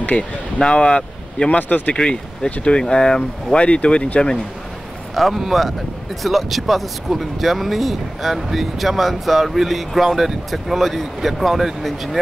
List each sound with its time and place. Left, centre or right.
0.1 s speech: left
1.6 s speech: left
2.0 s speech: left
3.5 s speech: left
5.1 s speech: centre